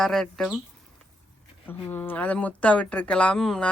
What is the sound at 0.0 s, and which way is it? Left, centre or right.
Speech, centre.